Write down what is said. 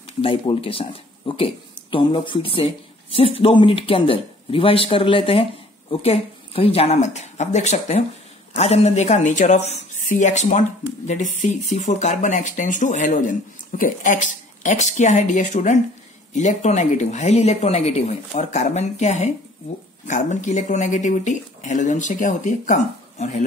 Dipole के साथ। Okay, तो हम लोग फिर से सिर्फ 2 मिनट के अंदर रिवाइज कर लेते हैं। ओके, कहीं जाना मत। आप देख सकते हो आज हमने देखा nature of CX bond, that is C4 carbon X tends to halogen. Okay, X क्या है dear student? Electronegative, highly electronegative है। और कार्बन क्या है, वो कार्बन की इलेक्ट्रोनेगेटिविटी हेलोजन से क्या होती है, कम, और हेलोजन।